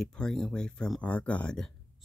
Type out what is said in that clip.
Departing away from our God.